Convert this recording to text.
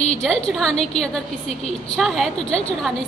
जल चढ़ाने की अगर किसी की इच्छा है तो जल चढ़ाने।